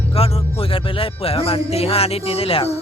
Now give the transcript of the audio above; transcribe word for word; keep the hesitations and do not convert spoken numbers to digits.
ก็คุยกันไปเรื่อยเปื่อยประมาณตีห้านิดๆนี่แหละ